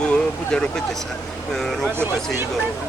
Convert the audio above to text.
Буде робитися робота цієї дороги.